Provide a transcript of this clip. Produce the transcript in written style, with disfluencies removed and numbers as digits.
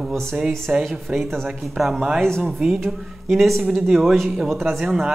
Com vocês, Sérgio Freitas aqui para mais um vídeo, e nesse vídeo de hoje eu vou trazer